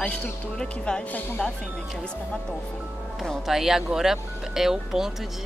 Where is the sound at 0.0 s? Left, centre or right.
Left.